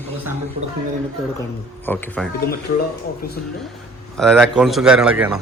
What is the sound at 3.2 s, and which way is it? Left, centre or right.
Speech, left.